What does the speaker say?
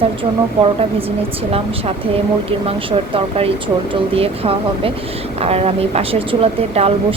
তার জন্য পরোটা ভেজে নিচ্ছিলাম, সাথে মুরগির মাংসের তরকারি ঝোল টোল দিয়ে খাওয়া হবে। আর আমি পাশের চুলাতে ডাল।